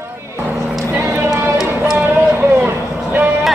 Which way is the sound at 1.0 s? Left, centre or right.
Right.